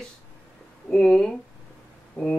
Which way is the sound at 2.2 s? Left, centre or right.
Left.